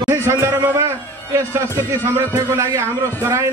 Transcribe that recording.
सन्दर्भमा यस संस्कृति संरक्षणको लागि हाम्रो सराहना।